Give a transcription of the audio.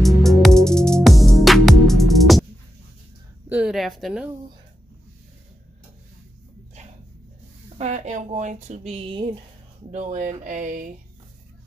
Good afternoon. I am going to be doing a